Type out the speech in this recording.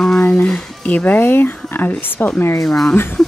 On eBay. I spelled Mary wrong.